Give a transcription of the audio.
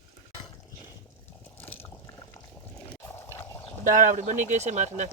દાળ આપણી બની ગઈ છે, માથે નાખી.